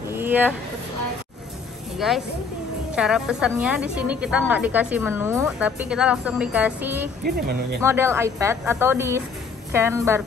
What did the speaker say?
Iya. Nih guys, cara pesannya di sini kita nggak dikasih menu, tapi kita langsung dikasih Gini menunya. Model iPad atau di scan.